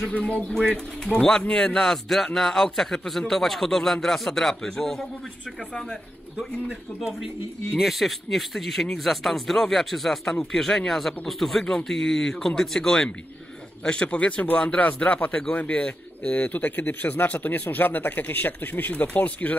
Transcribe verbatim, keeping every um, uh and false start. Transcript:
Żeby mogły, mogły ładnie na, na aukcjach reprezentować hodowlę Andreasa Drapy. Bo Żeby mogły być przekazane do innych hodowli i, i... Nie, się, nie wstydzi się nikt za stan zdrowia, czy za stan upierzenia, za po prostu wygląd i kondycję gołębi. A jeszcze powiedzmy, bo Andreas Drapa te gołębie tutaj kiedy przeznacza, to nie są żadne tak jakieś, jak ktoś myśli do Polski, że